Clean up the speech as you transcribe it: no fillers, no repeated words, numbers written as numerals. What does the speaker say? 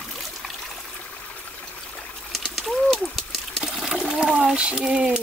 Wash.